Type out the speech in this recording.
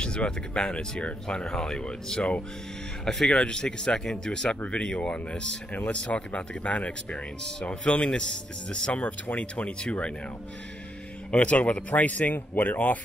About the cabanas here at Planet Hollywood. So I figured I'd just take a second, do a separate video on this, and let's talk about the cabana experience. So I'm filming this, this is the summer of 2022 right now. I'm gonna talk about the pricing, what it offers.